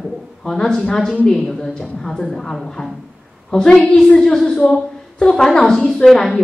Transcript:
果。好，那其他经典有的讲他证得阿罗汉。好，所以意思就是说，这个烦恼心虽然有。